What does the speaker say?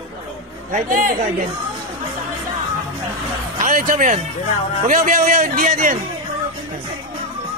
Lighter pa ka dyan. Akin na yan. Huwag yan, huwag yan, huwag yan. Di yan, di yan.